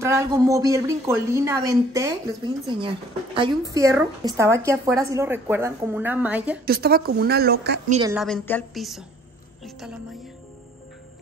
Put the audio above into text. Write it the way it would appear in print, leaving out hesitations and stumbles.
Algo, moví el brincolín, aventé. Les voy a enseñar. Hay un fierro que estaba aquí afuera, si lo recuerdan, como una malla. Yo estaba como una loca. Miren, la aventé al piso. Ahí está la malla.